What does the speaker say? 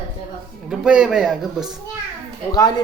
गप्प आहे भैया, गप्प बस. हो, आली.